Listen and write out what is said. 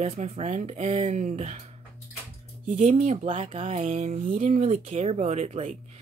That's my friend, and he gave me a black eye, and he didn't really care about it. Like,